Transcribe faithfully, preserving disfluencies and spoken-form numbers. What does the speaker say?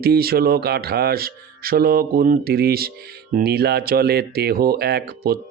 শ্লোক আঠাশ। শ্লোক উনতিরিশ। নীলাচলে তেহ এক।